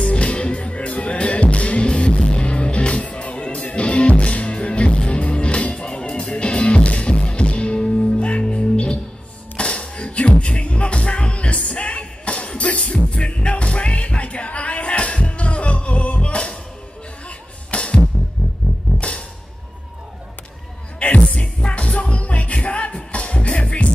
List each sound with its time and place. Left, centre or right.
0.0 s music: left
17.6 s music: left
21.0 s music: left